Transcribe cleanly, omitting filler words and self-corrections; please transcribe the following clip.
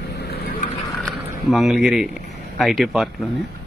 Mangalagiri IT పార్క్లోనే.